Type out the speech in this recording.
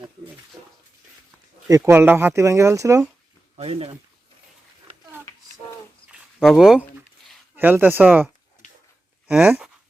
এই কলটা হাতি ভেঙে ফেলছিল। বাবু খেলতেছ? হ্যাঁ।